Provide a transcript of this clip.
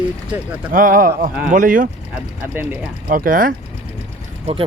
Check atau Boleh you? Abang ambil lah. Okay. Okay.